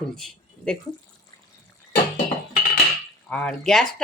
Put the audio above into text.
খুলছি, দেখুন। আর গ্যাসটা।